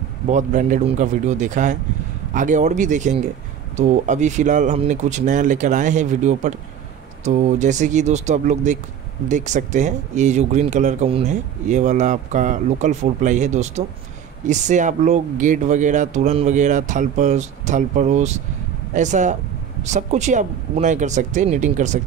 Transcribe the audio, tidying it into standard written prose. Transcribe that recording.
बहुत ब्रांडेड उनका वीडियो देखा है, आगे और भी देखेंगे। तो अभी फ़िलहाल हमने कुछ नया लेकर आए हैं वीडियो पर। तो जैसे कि दोस्तों आप लोग देख सकते हैं, ये जो ग्रीन कलर का ऊन है ये वाला आपका लोकल 4 प्लाई है दोस्तों। इससे आप लोग गेट वगैरह, तोरण वगैरह, थाल परोस, ऐसा सब कुछ ही आप बुनाई कर सकते हैं, निटिंग कर सकते।